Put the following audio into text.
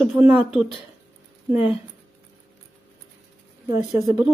Щоб вона тут не. Зараз я заберу.